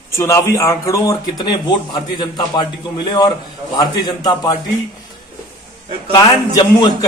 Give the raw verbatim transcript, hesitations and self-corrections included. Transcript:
चुनावी आंकड़ों और कितने वोट भारतीय जनता पार्टी को मिले और भारतीय जनता पार्टी पैन जम्मू।